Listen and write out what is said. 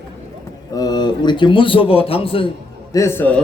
우리 김문수 후보 당선돼서.